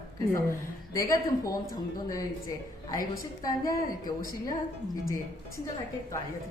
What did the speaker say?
그래서 내 같은 보험 정도는 이제 알고 싶다면 이렇게 오시면 이제 친절하게 또 알려드립니다.